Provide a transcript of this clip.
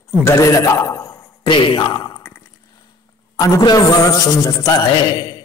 गले लगाओ। प्रेरणा। अनुग्रह वह सुंदरता है।